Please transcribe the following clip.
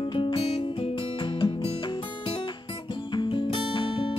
(no speech)